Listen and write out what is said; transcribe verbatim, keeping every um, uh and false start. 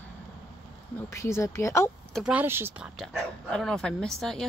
No peas up yet. Oh, the radishes popped up. I don't know if I missed that yesterday.